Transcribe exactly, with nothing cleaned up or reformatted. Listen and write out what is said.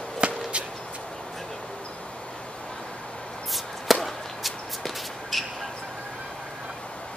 (no speech)